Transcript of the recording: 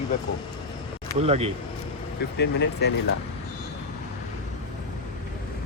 ಬೇಕು. ಫುಲ್ಲಾಗಿ. 15 ಮಿನಿಟ್ಸ್ ಏನಿಲ್ಲ.